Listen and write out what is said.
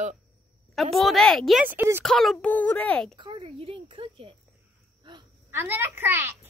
A boiled egg. Yes, it is called a boiled egg. Carter, you didn't cook it. I'm going to crack.